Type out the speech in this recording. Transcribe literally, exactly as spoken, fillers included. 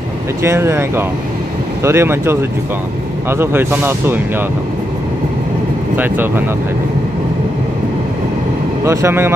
哎，今天是那个折叠门就是莒光，然后是回送到树林料场，再折返到台北。然后下面。